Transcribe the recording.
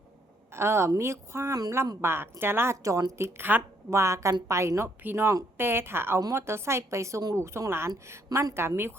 มีความลำบากจราจรติดขัดว่ากันไปเนาะพี่น้อง แต่ถ้าเอามอเตอร์ไซค์ไปส่งลูกส่งหลาน มันก็มี